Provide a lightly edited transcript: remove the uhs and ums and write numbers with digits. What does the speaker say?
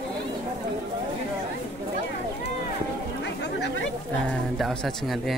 Da·osa chingade.